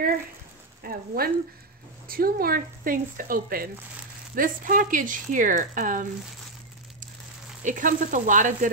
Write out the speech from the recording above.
I have two more things to open. This package here, it comes with a lot of good